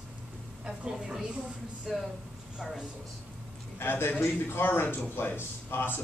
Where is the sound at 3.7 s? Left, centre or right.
Left.